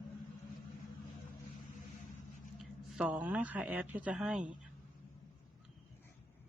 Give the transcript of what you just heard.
2นะคะแอดก็จะให้